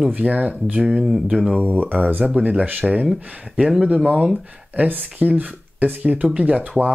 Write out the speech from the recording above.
Nous vient d'une de nos abonnés de la chaîne et elle me demande est-ce qu'il est obligatoire